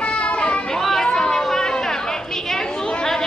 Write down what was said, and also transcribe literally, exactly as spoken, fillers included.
¿Quién me falta? Miguel, tú.